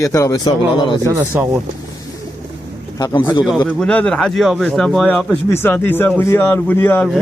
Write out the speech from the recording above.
Yeter abi, sağ ol. Allah razı olsun. Sen de sağ ol. Hakkımızı doldurduk. Abi bu nedir Hacı abi? Sen bana yapışmışsan değilsen bunu al, bunu al.